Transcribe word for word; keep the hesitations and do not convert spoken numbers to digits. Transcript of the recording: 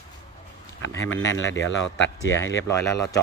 อัดให้มันแน่นแล้วเดี๋ยวเราตัดเจียให้เรียบร้อยแล้วเราเจาะ